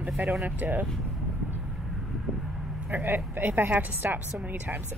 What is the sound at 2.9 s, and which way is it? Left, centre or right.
Speech, right.